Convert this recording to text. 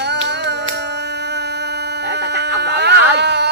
Để ta cắt ông nội ơi.